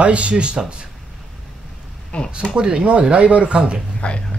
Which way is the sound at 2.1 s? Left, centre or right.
Left.